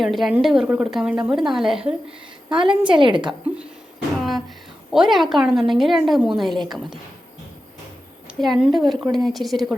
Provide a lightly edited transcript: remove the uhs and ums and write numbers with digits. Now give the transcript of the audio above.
രണ്ട് പേർക്കൂടെ കൊടുക്കാൻ വേണ്ടി ഒരു നാലഞ്ച് ഇല എടുക്കാം. ഒരാൾക്കാണെന്നുണ്ടെങ്കിൽ 2-3 ഇലയൊക്കെ മതി. രണ്ട് പേർക്കൂടെ ഞാൻ ഇച്ചിരി ഇച്ചിരി.